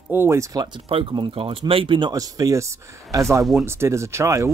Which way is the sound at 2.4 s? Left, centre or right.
Right.